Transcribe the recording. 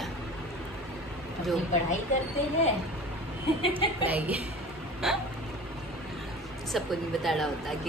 जो अपनी पढ़ाई करते हैं। पढ़ाई सबको नहीं बताना होता कि।